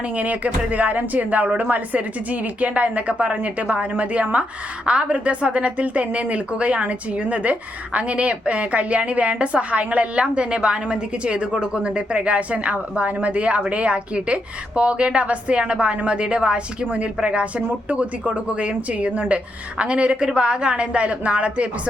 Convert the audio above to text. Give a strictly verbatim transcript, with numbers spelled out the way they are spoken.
ഇങ്ങനെയൊക്കെ പ്രതികാരം ചെയ്യുന്നത്, അവളോട് മത്സരിച്ച് ജീവിക്കേണ്ട എന്നൊക്കെ പറഞ്ഞിട്ട് ഭാനുമതി അമ്മ ആ വൃദ്ധസദനത്തിൽ തന്നെ നിൽക്കുകയാണ് ചെയ്യുന്നത്. അങ്ങനെ കല്യാണി വേണ്ട സഹായങ്ങളെല്ലാം തന്നെ ഭാനുമതിക്ക് ചെയ്തു കൊടുക്കുന്നുണ്ട്. പ്രകാശൻ ഭാനുമതിയെ അവിടെ ആക്കിയിട്ട് പോകേണ്ട അവസ്ഥയാണ്. ഭാനുമതിയുടെ വാശിക്ക് മുന്നിൽ പ്രകാശൻ മുട്ടുകുത്തി കൊടുക്കുകയും ചെയ്യുന്നുണ്ട്. അങ്ങനെ ഒരു ഭാഗമാണ് എന്തായാലും നാളത്തെ എപ്പിസോഡ്.